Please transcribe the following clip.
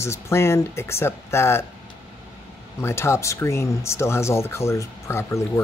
As planned, except that my top screen still has all the colors properly working.